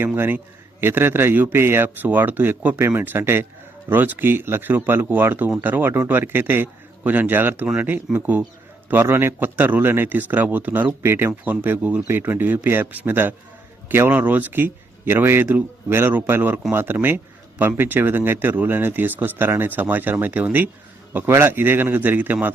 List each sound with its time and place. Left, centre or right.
0.0 s a man's voice: right